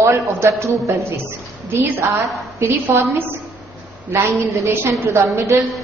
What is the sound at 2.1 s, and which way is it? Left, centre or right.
Speech, right.